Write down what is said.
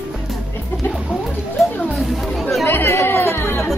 顔ちっちゃいじゃないですか。ね。